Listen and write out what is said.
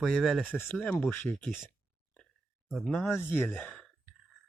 Появилися слембуші якісь. Одного з'їли.